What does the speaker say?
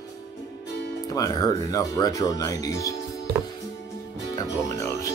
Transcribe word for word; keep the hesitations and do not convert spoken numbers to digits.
Come on, I heard enough retro nineties. I blow my nose.